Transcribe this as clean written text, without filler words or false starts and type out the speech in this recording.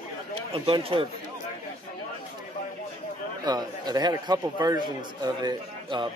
A bunch of they had a couple versions of it.